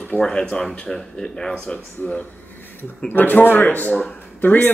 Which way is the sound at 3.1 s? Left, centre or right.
Left.